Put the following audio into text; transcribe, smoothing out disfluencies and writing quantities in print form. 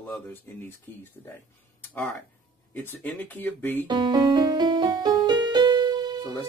Others in these keys today. All right, it's in the key of B. So let's